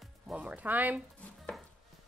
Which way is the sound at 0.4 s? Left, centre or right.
Right.